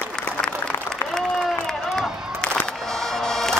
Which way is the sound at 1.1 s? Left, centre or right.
Centre.